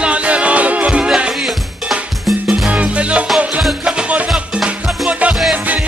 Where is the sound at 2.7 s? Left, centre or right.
Right.